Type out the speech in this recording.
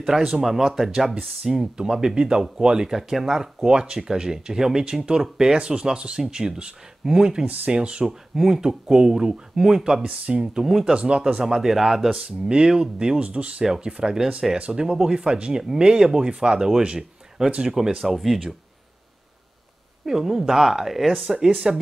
Traz uma nota de absinto, uma bebida alcoólica que é narcótica, gente. Realmente entorpece os nossos sentidos. Muito incenso, muito couro, muito absinto, muitas notas amadeiradas. Meu Deus do céu, que fragrância é essa? Eu dei uma borrifadinha, meia borrifada hoje, antes de começar o vídeo. Meu, não dá. Esse